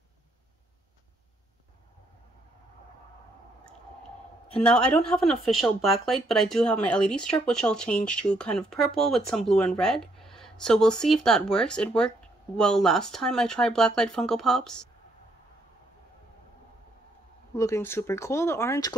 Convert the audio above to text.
And now I don't have an official blacklight, but I do have my LED strip, which I'll change to kind of purple with some blue and red. So we'll see if that works. It worked well last time I tried blacklight Funko Pops. Looking super cool. The orange glow.